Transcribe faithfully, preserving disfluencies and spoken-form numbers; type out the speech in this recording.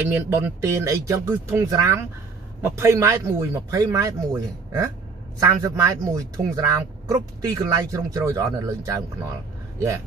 មានបុណ្យទានអីចឹងគឺធុងសំរាមម្ភៃម៉ែត្រមួយម្ភៃម៉ែត្រមួយណាសាមសិបម៉ែត្រមួយធុងសំរាមគ្រប់ទីកន្លែងជ្រុងជ្រោយទាំងអស់នៅលើចើមថ្នល់យេ។